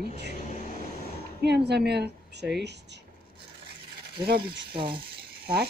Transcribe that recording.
Miałam zamiar przejść, zrobić to tak.